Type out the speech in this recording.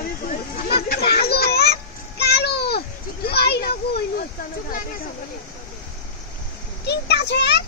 कालो यार, कालो। त्यो आइरहेको होइन। तिनटा छ यार।